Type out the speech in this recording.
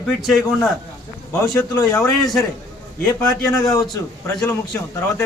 Repeat చేయకుండా భవిష్యత్తులో ఎవరైనా సరే ఏ పార్టీ అయినా కావచ్చు, ప్రజలు ముఖ్యం, తర్వాతే.